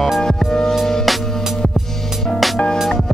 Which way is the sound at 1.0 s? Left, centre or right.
Centre.